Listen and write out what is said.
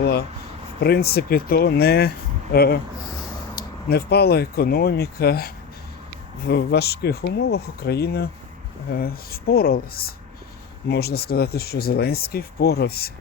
В принципі, то не впала економіка. В важких умовах Україна впоралась. Можна сказати, що Зеленський впорався.